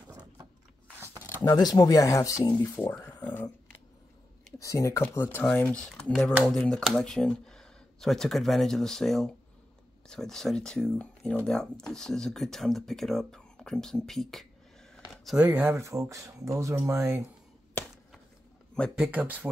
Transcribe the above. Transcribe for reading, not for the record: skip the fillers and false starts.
Now this movie I have seen before. Seen it a couple of times, never owned it in the collection. So I took advantage of the sale. So I decided to, you know, that this is a good time to pick it up. Crimson Peak. So there you have it, folks. Those are my pickups for